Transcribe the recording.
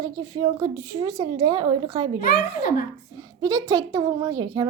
Fiyonku düşürürseniz eğer oyunu kaybediyorsunuz. De baksın. Bir de tekte vurmanız gerekiyor. Hemen.